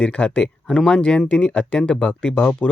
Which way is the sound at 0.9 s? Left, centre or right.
Left.